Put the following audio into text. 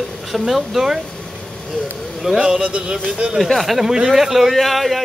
Gemeld door? Ja, dan moet je niet weglopen. Ja.